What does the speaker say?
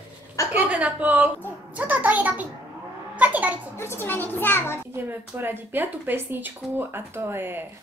Ako? 1,5. Čo toto je do Choďte do riti, určite má nejaký závod. Ideme v poradí piatu pesničku a to je.